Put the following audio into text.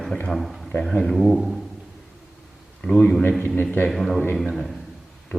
ก็ทำแต่ให้รู้ รู้อยู่ในจิตในใจของเราเองนั่นแหละ